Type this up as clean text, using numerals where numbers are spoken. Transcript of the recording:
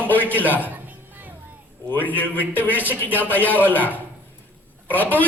സംഭവിക്കില്ല. ഒരു വിട്ടുവീഴ്ചയ്ക്ക് ഞാൻ തയ്യാറല്ല. പ്രഭു.